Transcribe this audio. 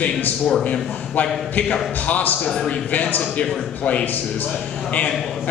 Things for him, like pick up pasta for events at different places. And